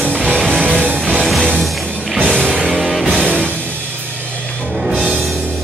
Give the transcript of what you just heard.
(no speech)